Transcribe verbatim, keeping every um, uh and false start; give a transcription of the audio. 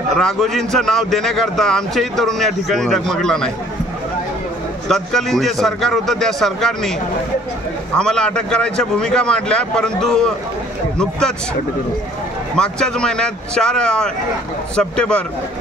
राघोजींचं नाव देण्याकरता आमच्याही तरुण या ठिकाणी डगमगला नाही. तत्कालीन जे सरकार होतं त्या सरकारने आम्हाला अटक करायच्या भूमिका मांडल्या, परंतु नुकतंच मागच्याच महिन्यात चार सप्टेंबर.